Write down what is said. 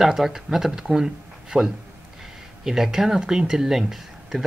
تاعتك متى بتكون full؟ إذا كانت قيمة ال length.